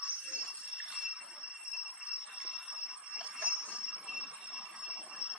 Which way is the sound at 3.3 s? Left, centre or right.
Right.